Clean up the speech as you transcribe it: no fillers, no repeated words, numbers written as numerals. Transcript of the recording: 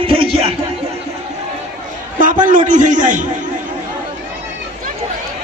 થઈ ગયા, બાપા લોટી થઈ જાય.